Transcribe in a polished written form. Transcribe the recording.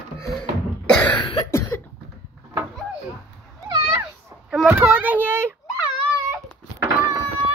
I'm recording you.